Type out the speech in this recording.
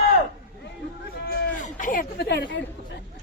એક બધા.